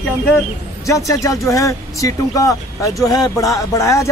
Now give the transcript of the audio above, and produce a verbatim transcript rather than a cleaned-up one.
के अंदर जल्द से जल्द जो है सीटों का जो है बढ़ा बढ़ाया जाए।